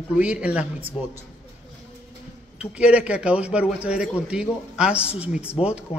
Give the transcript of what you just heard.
Concluir en las mitzvot. Tú quieres que Akadosh Baruj esté alegre contigo, haz sus mitzvot con